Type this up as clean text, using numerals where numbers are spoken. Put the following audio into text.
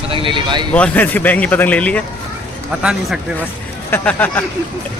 पतंग ले ली भाई, बहुत महंगी पतंग ले ली है, बता नहीं सकते बस।